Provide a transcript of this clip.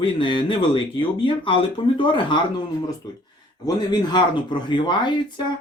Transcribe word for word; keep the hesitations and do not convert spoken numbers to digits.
Він невеликий об'єм, але помідори гарно в ньому ростуть. Вони, він гарно прогрівається.